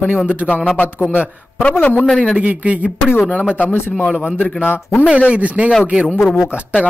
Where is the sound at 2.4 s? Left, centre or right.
Right.